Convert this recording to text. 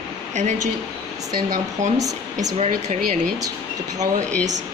Energy stand-down points is very clearly the power is.